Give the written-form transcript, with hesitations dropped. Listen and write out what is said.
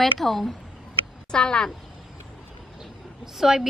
Tomato salad, soybean.